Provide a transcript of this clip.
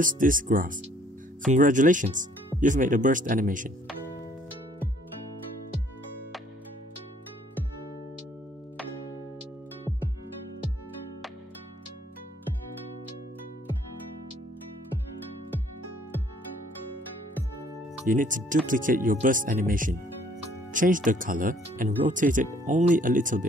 Use this graph. Congratulations, you've made a burst animation. You need to duplicate your burst animation. Change the color and rotate it only a little bit.